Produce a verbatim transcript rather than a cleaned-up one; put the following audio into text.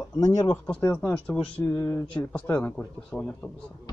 На нервах просто я знаю, что вы ж, э, че- постоянно курите в салоне автобуса.